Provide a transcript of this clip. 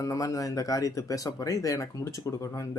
இந்த மாதிரி நான் இந்த காரியத்தை பேச போகிறேன், இதை எனக்கு முடிச்சு கொடுக்கணும், இந்த